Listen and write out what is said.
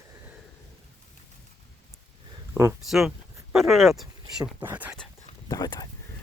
О, все, вперед. Що? Давай, давай, давай, давай.